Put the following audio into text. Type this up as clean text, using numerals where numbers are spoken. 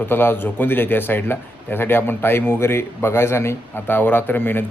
स्वतःला झोकून दिले त्या साईडला. त्यासाठी आपण टाईम वगैरे बघायचा नाही. आता अहोरात्र मेहनत.